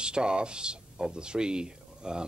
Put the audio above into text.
Staffs of the three